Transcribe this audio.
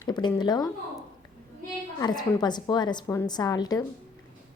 ఇప్పుడు ఇందులో అర స్పూన్ పసుపు, అర స్పూన్ సాల్ట్.